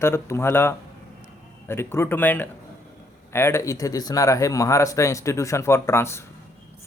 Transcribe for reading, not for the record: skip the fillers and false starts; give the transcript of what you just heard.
तर तुम्हाला recruitment add इथे दिसणार आहे, महाराष्ट्र इन्स्टिट्यूशन फॉर.